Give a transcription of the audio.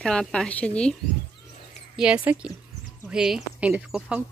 Aquela parte ali. E essa aqui. O rê ainda ficou faltando.